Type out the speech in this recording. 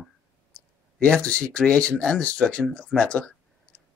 We have to see creation and destruction of matter.